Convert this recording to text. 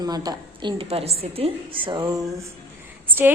అనమాట ఇంటి పరిస్థితి. So stay.